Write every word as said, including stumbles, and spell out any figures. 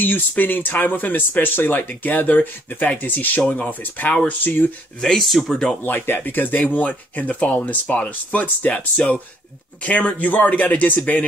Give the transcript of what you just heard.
You spending time with him, especially like together, the fact is he's showing off his powers to you, they super don't like that because they want him to follow in his father's footsteps. So Cameron, you've already got a disadvantage.